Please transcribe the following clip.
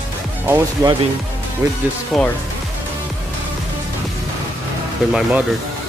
I was driving with this car with my mother.